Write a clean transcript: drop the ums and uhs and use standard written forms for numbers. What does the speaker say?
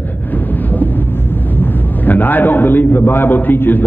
And I don't believe the Bible teaches